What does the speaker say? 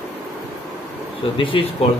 So this is called.